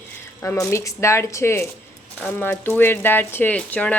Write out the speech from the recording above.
આમાં મિક્સ દાળ છે, આમાં તુવેર દાળ છે, ચણા.